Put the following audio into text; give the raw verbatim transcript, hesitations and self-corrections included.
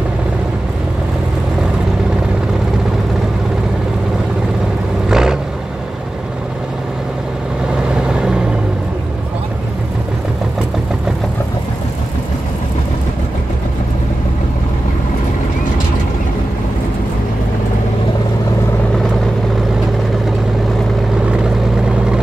(no speech)